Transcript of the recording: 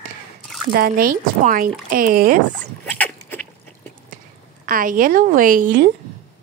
The next point is a yellow whale.